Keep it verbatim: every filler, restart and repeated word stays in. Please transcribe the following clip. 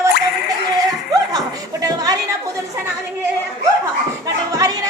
వద్ద ఉంటే పుట్టకు వారిన పుదులు సనాది కట్టకు వారిన.